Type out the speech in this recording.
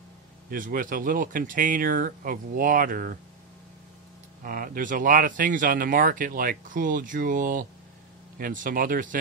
is with a little container of water. There's a lot of things on the market like Cool Joule and some other